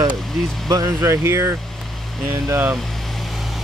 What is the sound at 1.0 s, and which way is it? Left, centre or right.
Speech, right.